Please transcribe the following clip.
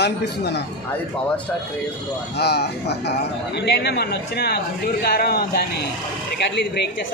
అనిపిస్తుంది అన్న? అది power star craze bro. అంటే అన్న మొన్న వచ్చిన గుంటూరు కారం దాన్ని రికార్డులు ఇది బ్రేక్ చేస్తా.